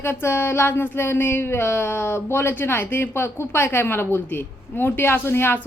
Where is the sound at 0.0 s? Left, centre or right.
Left.